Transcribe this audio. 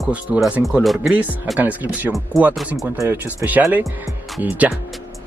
Costuras en color gris. Acá en la descripción 458 Speciale. Y ya.